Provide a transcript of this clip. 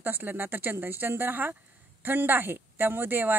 असलं ना तर चंदन, चंदन हा थंड आहे, त्यामुळे देवा.